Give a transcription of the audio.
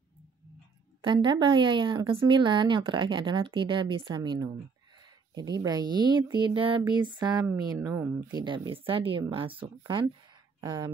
Tanda bahaya yang kesembilan yang terakhir adalah tidak bisa minum. Jadi bayi tidak bisa minum, tidak bisa dimasukkan.